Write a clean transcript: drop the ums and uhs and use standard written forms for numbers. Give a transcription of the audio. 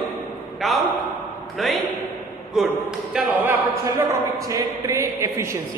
Doubt નહીં? Good. ચાલો, હવે આપણો છેલ્લો ટોપિક છે ટ્રે એફિશિયન્સી.